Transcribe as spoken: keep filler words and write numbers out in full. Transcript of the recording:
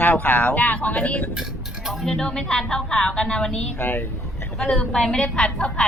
ข้าวขาว จ้าของอันนี้ของพี่โดโดไม่ทานข้าวขาวกันนะวันนี้ ใช่ ก็ลืมไปไม่ได้ผัดข้าวผัด.